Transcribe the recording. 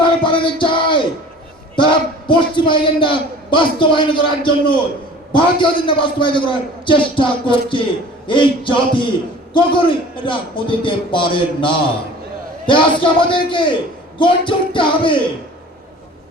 বানাতে চায়, তারা পশ্চিমা এজেন্ডা বাস্তবায়ন করার জন্য ভারতীয় এজেন্ডা বাস্তবায়ন করার চেষ্টা করছে। এই জাতি কখনোই এটা হতে পারে না। তাই আজকে আমাদেরকে গর্জে উঠতে হবে।